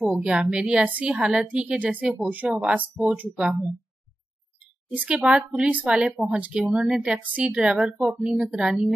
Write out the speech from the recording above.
हो गया। मेरी ऐसी हालत थी कि जैसे होशो हवास खो चुका हूँ। इसके बाद पुलिस वाले पहुंच गए। उन्होंने टैक्सी ड्राइवर को अपनी निगरानी में।